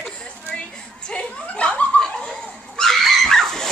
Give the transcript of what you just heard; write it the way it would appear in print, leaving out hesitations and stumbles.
3, 2, 1.